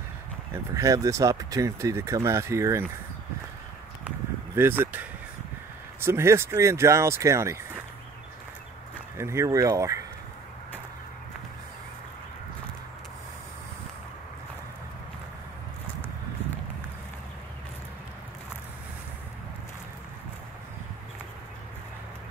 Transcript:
And for have this opportunity to come out here and visit some history in Giles County. And here we are.